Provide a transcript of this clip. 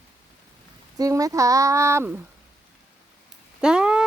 จริงไหมทาม จ้า